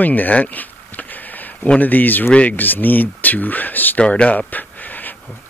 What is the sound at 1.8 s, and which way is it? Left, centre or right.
Speech, left.